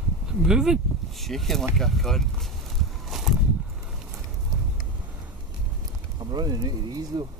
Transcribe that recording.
Moving. Shaking like a cunt. I'm running out of these though.